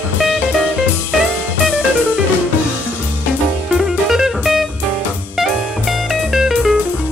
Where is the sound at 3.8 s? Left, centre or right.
Centre.